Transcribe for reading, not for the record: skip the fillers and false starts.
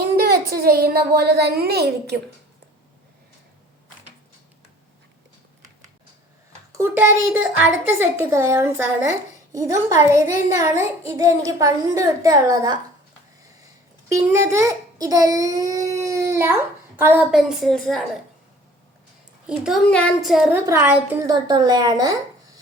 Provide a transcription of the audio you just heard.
Paint വെച്ച് ചെയ്യുന്ന പോലെ തന്നെ ഇരിക്കും. കൂട്ടുകാരെ, ഇത് അടുത്ത സെറ്റ് ക്രയോൺസ് ആണ്. ഇതും പഴയത് തന്നെയാണ്. ഇത് എനിക്ക് പണ്ട് തൊട്ടേ ഉള്ളതാ. പിന്നത് ഇതെല്ലാം കളർ പെൻസിൽസ് ആണ്. ഇതും ഞാൻ ചെറു പ്രായത്തിൽ തൊട്ടുള്ളതാണ്.